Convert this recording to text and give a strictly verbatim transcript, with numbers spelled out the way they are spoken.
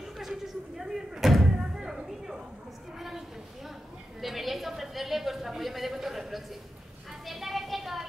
Lo que has hecho es humillarme y despreciarme delante de los niños. Es que no era mi intención. Deberíais ofrecerle vuestro apoyo en vez de vuestro reproche. Hacerle ver que todavía.